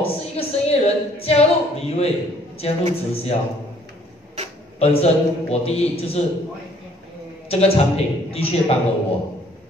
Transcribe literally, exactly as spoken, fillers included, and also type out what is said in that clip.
是一个生意人，加入 Riway，加入直销。本身我第一就是这个产品的确帮了我。